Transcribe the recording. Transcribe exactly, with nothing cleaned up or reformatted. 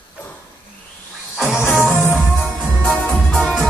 (no speech)